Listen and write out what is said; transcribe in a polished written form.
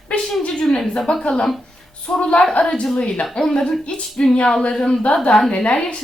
Beşinci cümlemize bakalım. Sorular aracılığıyla onların iç dünyalarında da neler